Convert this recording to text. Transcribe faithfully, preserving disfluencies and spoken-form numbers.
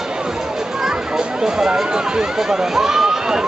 οκτώ παρά είκοσι, οκτώ παρά δέκα.